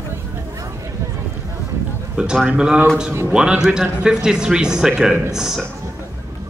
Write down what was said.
The time allowed, 153 seconds.